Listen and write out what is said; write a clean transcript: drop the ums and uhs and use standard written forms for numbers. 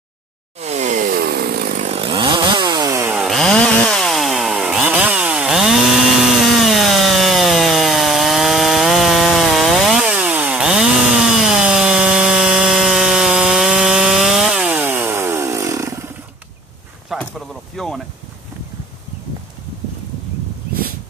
Try to put a little fuel in it.